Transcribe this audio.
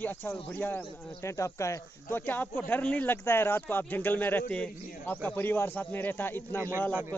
अच्छा बढ़िया टेंट आपका है, तो क्या आपको डर नहीं लगता है रात को? आप जंगल में रहते हैं, आपका परिवार साथ में रहता है, इतना माल आपका।